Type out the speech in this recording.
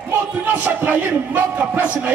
Moto nyonso atrahir mboka, place na.